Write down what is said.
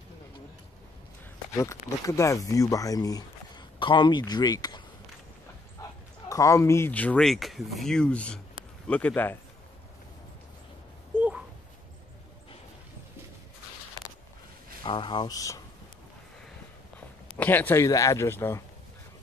Look at that view behind me. Call me Drake. Call me Drake. Views. Look at that. Woo. Our house. Can't tell you the address though.